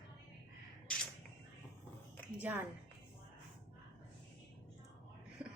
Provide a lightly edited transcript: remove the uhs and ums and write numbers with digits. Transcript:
জান।